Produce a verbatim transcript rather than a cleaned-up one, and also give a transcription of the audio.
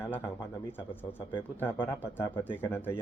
ละขังพันธมิสัพพโสสัพเพพุทธาปรปตาปเจกนันตย